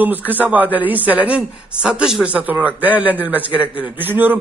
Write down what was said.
Kısa vadeli hisselerin satış fırsatı olarak değerlendirilmesi gerektiğini düşünüyorum.